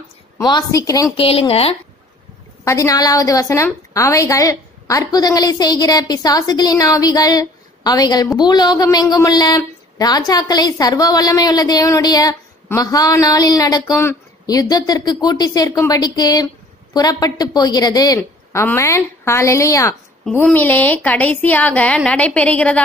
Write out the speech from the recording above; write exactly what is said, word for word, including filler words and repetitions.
வாசிக்கிறேன் கேளுங்க. பதினாலாவது வசனம், அவைகள் அற்புதங்களை செய்கிற பிசாசுகளின் ஆவிகள், அவைகள் பூலோகம் எங்குமுள்ள ராஜாக்களை சர்வ வல்லமையுள்ள தேவனுடைய மகா நாளில் நடக்கும் யுத்தத்திற்கு கூட்டி சேர்க்கும்படிக்கு புறப்பட்டு போகிறது. ஆமென், ஹல்லேலூயா. பூமியிலே கடைசியாக நடைபெறுகிறதா.